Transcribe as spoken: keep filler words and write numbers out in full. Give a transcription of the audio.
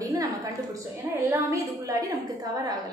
நம்ம கண்டுபிடிச்சோம். ஏன்னா எல்லாமே இதுக்குள்ளாடி நமக்கு கவர் ஆகலை.